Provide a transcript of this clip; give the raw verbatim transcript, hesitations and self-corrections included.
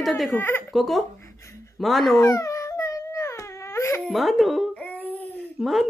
इधर देखो कोको, मानो मानो मानो।